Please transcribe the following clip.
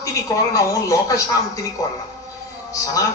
కోరడం, లోకశాంతిని కోరడం.